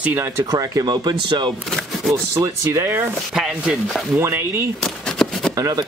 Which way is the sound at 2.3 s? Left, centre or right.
Right.